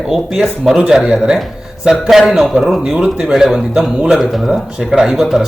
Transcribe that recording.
OPS ಮರುಜಾರಿಯಾದರೆ ಸರ್ಕಾರಿ ನೌಕರರು ನಿವೃತ್ತಿ ವೇಳೆ ಹೊಂದಿದ್ದ ಮೂಲ ವೇತನದ 50%